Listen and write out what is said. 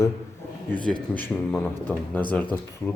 170 min manatdan nəzərdə tutulub.